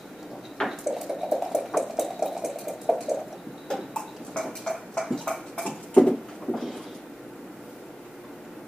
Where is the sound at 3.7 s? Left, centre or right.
Centre.